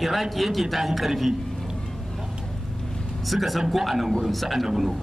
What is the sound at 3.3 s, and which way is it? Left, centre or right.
Speech, centre.